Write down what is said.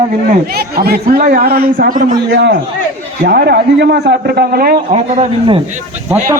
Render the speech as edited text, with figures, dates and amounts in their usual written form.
வின்னு. அப்படி ஃபுல்லா யாராலையும் சாப்பிட முடியலையா, யாரு அதிகமா சாப்பிட்டுருக்காங்களோ அவங்க தான் வின்னு. மொத்தம்.